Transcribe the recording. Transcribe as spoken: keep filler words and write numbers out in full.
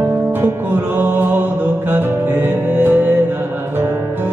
心のかけらを。